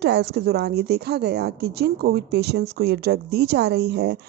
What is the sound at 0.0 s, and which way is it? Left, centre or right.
A woman's voice, right.